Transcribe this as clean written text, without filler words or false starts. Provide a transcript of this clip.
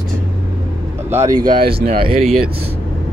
A lot of you guys in there are idiots.